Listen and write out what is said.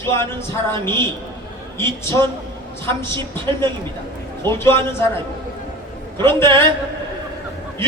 거주하는 사람이 2038명입니다. 거주하는 사람이. 그런데